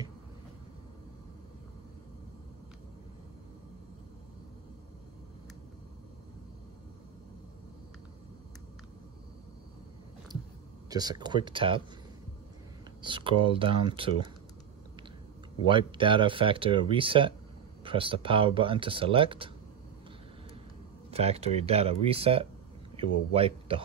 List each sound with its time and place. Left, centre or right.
10.9 s speech: centre
13.0 s speech: centre
15.6 s speech: centre
21.1 s speech: centre